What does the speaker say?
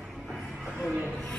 Muy bien.